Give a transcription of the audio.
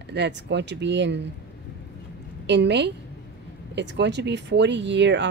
That's going to be in May. It's going to be 40 year.